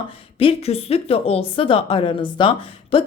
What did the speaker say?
Bir küslük de olsa da aranızda.